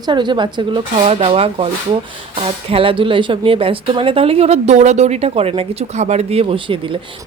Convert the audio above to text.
আর ওই যে বাচ্চাগুলো খাওয়া দাওয়া, গল্প আর খেলাধুলা এসব নিয়ে ব্যস্ত, মানে তাহলে কি ওরা দৌড়াদৌড়িটা করে না কিছু খাবার দিয়ে বসিয়ে দিলে।